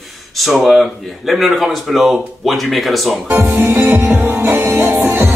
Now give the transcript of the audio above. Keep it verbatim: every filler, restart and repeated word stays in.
So uh, yeah, let me know in the comments below, what do you make of the song?